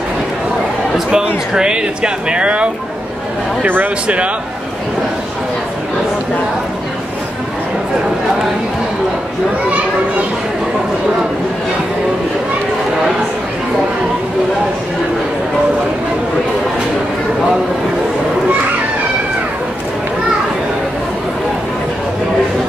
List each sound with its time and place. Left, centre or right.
0.9 s speech: centre
3.6 s speech: right